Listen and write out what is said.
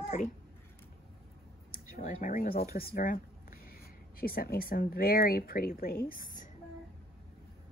Pretty. Just realized my ring was all twisted around. She sent me some very pretty lace.